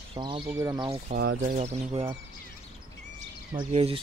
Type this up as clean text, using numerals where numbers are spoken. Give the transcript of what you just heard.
सांप वगैरह ना हो खा जाएगा अपने को यार। बाकी ऐसी।